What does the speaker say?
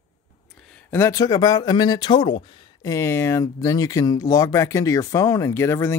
And that took about a minute total. And then you can log back into your phone and get everything.